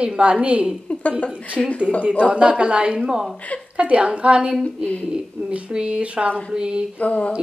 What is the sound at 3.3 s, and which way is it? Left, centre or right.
Speech, left.